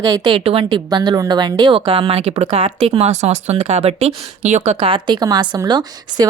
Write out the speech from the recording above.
అయితే ఎటువంటి ఇబ్బందులు ఉండవండి. మనకి ఇప్పుడు కార్తీక మాసం వస్తుంది కాబట్టి ఈ యొక్క కార్తీక మాసంలో శివ